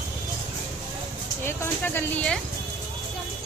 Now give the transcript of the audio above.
ये कौन सा गली है?